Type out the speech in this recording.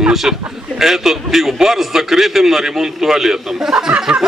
Значит, этот пивбар с закрытым на ремонт туалетом.